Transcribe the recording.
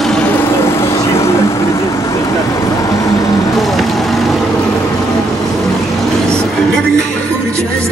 Never know who to trust.